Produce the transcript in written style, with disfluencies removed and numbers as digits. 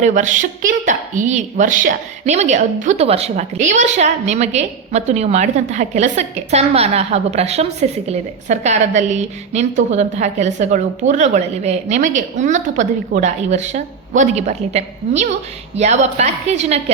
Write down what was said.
ವರ್ಷಕ್ಕಿಂತ ಈ ವರ್ಷ ನಿಮಗೆ ಅದ್ಭುತ ವರ್ಷವಾಗಲಿ. ಈ ವರ್ಷ ನಿಮಗೆ ಮತ್ತು ನೀವು ಮಾಡಿದಂತಹ ಕೆಲಸಕ್ಕೆ ಸನ್ಮಾನ ಹಾಗೂ ಪ್ರಶಂಸೆ ಸಿಗಲಿದೆ. ಸರ್ಕಾರದಲ್ಲಿ ನಿಂತು ಹೋದಂತಹ ಕೆಲಸಗಳು ಪೂರ್ಣಗೊಳ್ಳಲಿವೆ. ನಿಮಗೆ ಉನ್ನತ ಪದವಿ ಕೂಡ ಈ ವರ್ಷ ಒದಗಿ ಬರಲಿದೆ. ನೀವು ಯಾವ ಪ್ಯಾಕೇಜಿನ